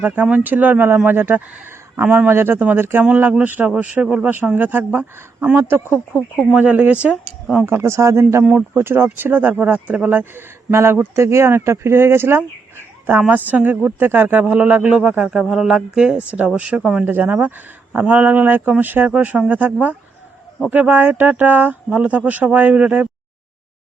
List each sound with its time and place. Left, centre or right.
0.0 s a man's voice: right
2.6 s speech: right
2.8 s a man's voice: right; by 4.3 s centre
4.5 s a man's voice: right
5.5 s speech: right
5.9 s speech: left
6.6 s speech: right
7.6 s a man's voice: right
10.7 s speech: right
12.4 s speech: right
15.2 s speech: centre
17.1 s a man's voice: right